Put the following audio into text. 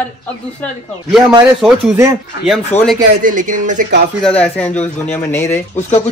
अब दूसरा दिखाओ। ये हमारे 100 चूजे हैं, ये हम 100 लेके आए थे, लेकिन इनमें से काफी ज्यादा ऐसे हैं जो इस दुनिया में नहीं रहे। उसका कुछ।